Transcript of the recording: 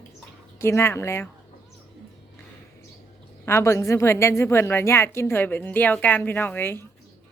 กินน้ำแล้ว มาเบิ่งซิเพิ่นยันซิเพิ่นว่าญาติกินถ้วยเป็นเดียวกันพี่น้องเอ้ย